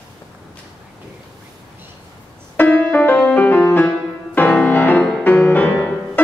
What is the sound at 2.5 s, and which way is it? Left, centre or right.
Music, left.